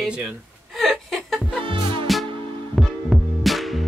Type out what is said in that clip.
June.